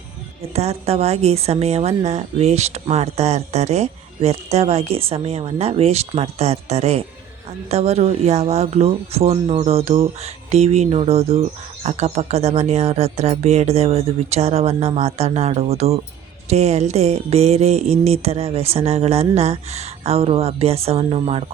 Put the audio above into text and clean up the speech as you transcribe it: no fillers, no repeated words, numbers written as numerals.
ಯಥಾರ್ಥವಾಗಿ ಸಮಯವನ್ನು ವೇಸ್ಟ್ ಮಾಡ್ತಾ ಇರ್ತಾರೆ, ವ್ಯರ್ಥವಾಗಿ ಸಮಯವನ್ನು ವೇಸ್ಟ್ ಮಾಡ್ತಾ ಇರ್ತಾರೆ. ಅಂಥವರು ಯಾವಾಗಲೂ ಫೋನ್ ನೋಡೋದು, TV ನೋಡೋದು, ಅಕ್ಕಪಕ್ಕದ ಮನೆಯವರ ಹತ್ರ ಬೇಡದ ವಿಚಾರವನ್ನು ಮಾತನಾಡುವುದು, ಅಷ್ಟೇ ಅಲ್ಲದೆ ಬೇರೆ ಇನ್ನಿತರ ವ್ಯಸನಗಳನ್ನು ಅವರು ಅಭ್ಯಾಸವನ್ನು.